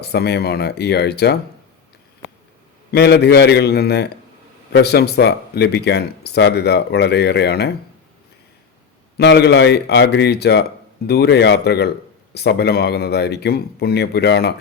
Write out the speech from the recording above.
സമയമാണ് ഈ ആഴ്ച. മേലധികാരികളിൽ നിന്ന് പ്രശംസ ലഭിക്കാൻ സാധ്യത വളരെയേറെയാണ്. നാളുകളായി ആഗ്രഹിച്ച ദൂരയാത്രകൾ സഫലമാകുന്നതായിരിക്കും. പുണ്യപുരാണ